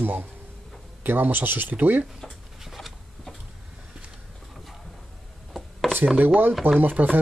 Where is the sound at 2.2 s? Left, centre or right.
Centre.